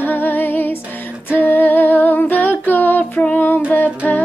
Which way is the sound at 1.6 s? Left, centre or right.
Left.